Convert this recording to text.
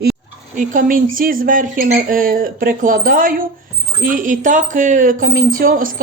І камінці зверху прикладаю, і так камінцем, з.